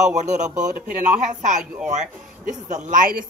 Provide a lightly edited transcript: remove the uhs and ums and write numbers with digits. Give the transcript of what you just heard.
Or a little above, depending on how tall you are. This is the lightest